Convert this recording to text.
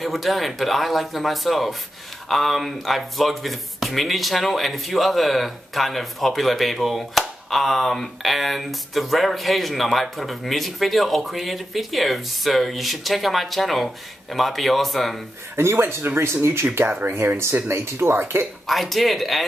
People don't, but I like them myself. I've vlogged with Community Channel and a few other kind of popular people. And the rare occasion I might put up a music video or create a video, so you should check out my channel. It might be awesome. And you went to the recent YouTube gathering here in Sydney. Did you like it? I did, and